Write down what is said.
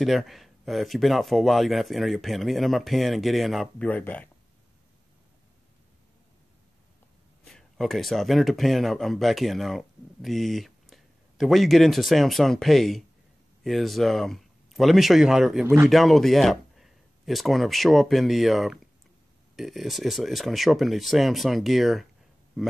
See there? If you've been out for a while, you're gonna have to enter your PIN. Let me enter my PIN and get in. I'll be right back. Okay, so I've entered the PIN and I'm back in. Now, the way you get into Samsung Pay is, well, let me show you how to, when you download the app, it's going to show up in the, it's going to show up in the Samsung Gear.